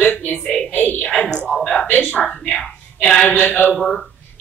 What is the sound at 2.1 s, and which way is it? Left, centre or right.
A woman's voice, left.